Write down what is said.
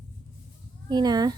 นี่นะ